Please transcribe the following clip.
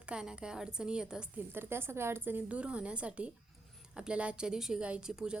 काय ना काय अडचणी येत असतील तर त्या सगळ्या अडचणी दूर होण्यासाठी आपल्याला आजच्या दिवशी गायीची पूजा.